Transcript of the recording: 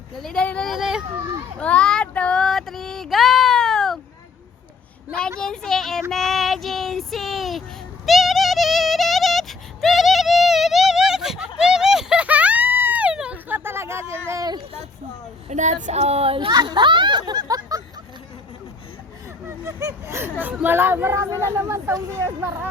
Dali, dali, dali, dali. One, two, three, go! Emergency, emergency! Tidididididit! Tidididididit! Ay, naku talaga si Mel. That's all. That's all. Marami na naman tong viewers. Marami.